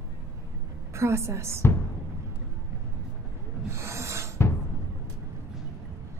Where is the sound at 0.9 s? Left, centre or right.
Right.